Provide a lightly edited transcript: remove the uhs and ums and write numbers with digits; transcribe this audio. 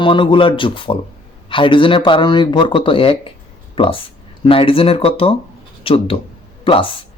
পরমাণুগুলার যোগফল। হাইড্রোজেনের পারমাণবিক ভর কত? 1, প্লাস নাইট্রোজেনের কত? 14, প্লাস।